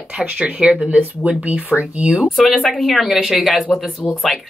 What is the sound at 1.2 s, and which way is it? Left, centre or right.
Speech, right.